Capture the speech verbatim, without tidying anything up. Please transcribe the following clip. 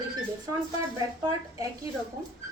দেখিয়ে দিই, front part back part একই রকম।